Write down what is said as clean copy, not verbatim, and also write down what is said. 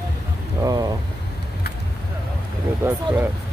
Oh, look at that crap.